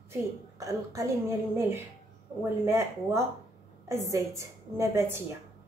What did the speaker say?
في القليل من الملح والماء والزيت النباتية.